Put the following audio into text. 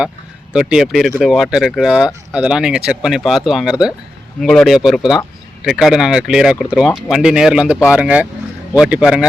தொட்டி எப்படி இருக்குது, வாட்டர் இருக்குதா, அதெல்லாம் நீங்கள் செக் பண்ணி பார்த்து வாங்குறது உங்களுடைய பொறுப்பு தான். ரெக்கார்டு நாங்கள் கிளியராக கொடுத்துருவோம். வண்டி நேரில் வந்து பாருங்கள், ஓட்டி பாருங்கள்.